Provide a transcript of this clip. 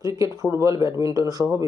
Cricket, football, badminton সহ।